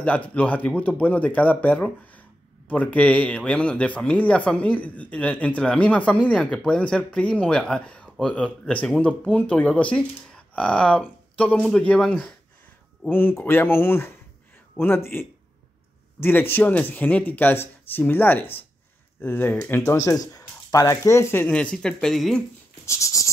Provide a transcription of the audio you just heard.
Los atributos buenos de cada perro, porque obviamente de familia a familia, entre la misma familia, aunque pueden ser primos o de segundo punto y algo así, todo el mundo llevan unas direcciones genéticas similares. Entonces, ¿para qué se necesita el pedigrí?